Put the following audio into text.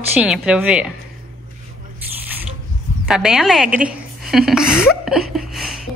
Tinha pra eu ver. Tá bem alegre.